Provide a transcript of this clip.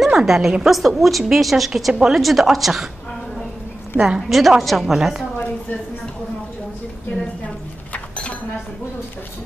Nimadanligi, просто 3-5 yoshgacha bola juda ochiq. Да, juda ochiq bo'ladi. Savolingizni sinab ko'rmoqchi bo'lsangiz, ikkalasida ham shunaqa narsa bo'ldi.